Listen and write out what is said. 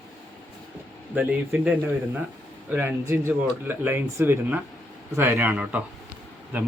The ലീഫിന്റെ തന്നെ വരുന്ന ഒരു 5 inch border lines വരുന്ന സാരിയാണ് കേട്ടോ.